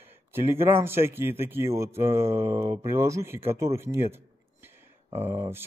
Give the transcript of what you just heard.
Telegram, всякие такие вот приложухи, которых нет.